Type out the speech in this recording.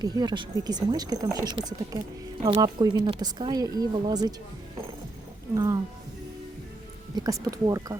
Іграшок, якісь мишки там чи що це таке. А лапкою він натискає і вилазить якась потворка.